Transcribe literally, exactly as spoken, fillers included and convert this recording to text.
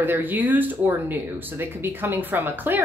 They're used or new, so they could be coming from a clearance.